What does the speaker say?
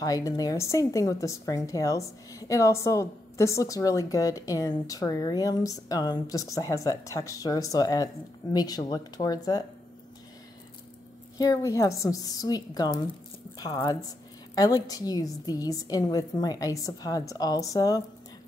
Hide in there. Same thing with the springtails. It also, this looks really good in terrariums, just because it has that texture, so it makes you look towards it. Here we have some sweetgum pods. I like to use these in with my isopods also.